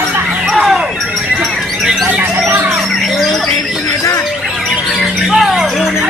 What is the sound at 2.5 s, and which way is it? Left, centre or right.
Music, right.